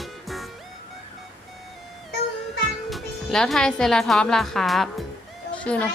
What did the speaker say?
ตุ้มตังปี แล้วไทรเซราทอปส์ล่ะครับ ชื่อนก